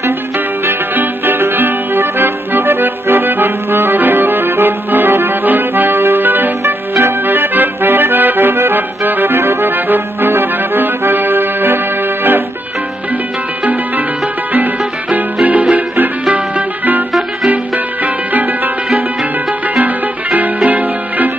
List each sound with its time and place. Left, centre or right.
0.9 s accordion: right
6.6 s music: right
7.2 s accordion: right
9.4 s music: right
10.3 s accordion: right
14.5 s music: right
18.0 s music: right
19.7 s music: right